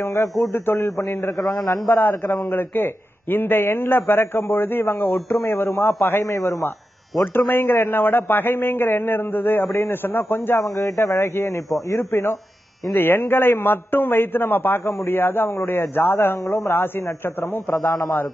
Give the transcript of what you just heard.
கூட்டு தொழில் பண்ணிட்டு இருக்கிறவங்க, நண்பரா இருக்கிறவங்களுக்கு இந்த எண்ல பிறக்கும் பொழுது இவங்க ஒற்றுமை வருமா பகைமை வருமா? ஒற்றுமைங்கிற எண்ணை விட பகைமைங்கிற எண்ணம் இருந்தது அப்படின்னு சொன்னா கொஞ்சம் அவங்க கிட்ட விலகியே நிற்போம். இருப்பினும் இந்த எண்களை மட்டும் வைத்து நம்ம பார்க்க முடியாது. அவங்களுடைய ஜாதகங்களும் ராசி நட்சத்திரமும் பிரதானமா இருக்கும்.